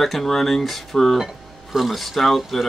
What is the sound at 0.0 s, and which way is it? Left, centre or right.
Speech, centre.